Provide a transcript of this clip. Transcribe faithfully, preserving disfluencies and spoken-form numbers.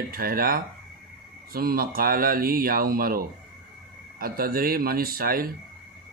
ठहरा। सुम्मा क़ाला ली या उमरो अतदरी मनिस्साइल।